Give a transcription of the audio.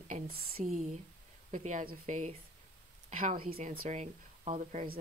And see with the eyes of faith how he's answering all the prayers.